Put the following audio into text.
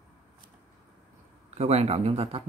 Cái quan trọng chúng ta tách.